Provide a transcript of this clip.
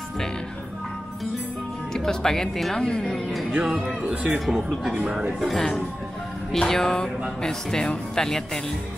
Tipo espagueti, ¿no? Yo, sí, como frutti di mare. Ah, y yo, tagliatelle.